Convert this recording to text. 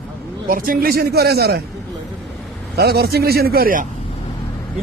കുറച്ച് ഇംഗ്ലീഷ് എനിക്കും അറിയാം സാറേ. സാറേ, കുറച്ച് ഇംഗ്ലീഷ് എനിക്കും അറിയാം.